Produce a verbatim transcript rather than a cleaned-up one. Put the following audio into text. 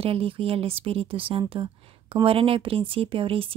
Al Hijo y al Espíritu Santo, como era en el principio, ahora y siempre.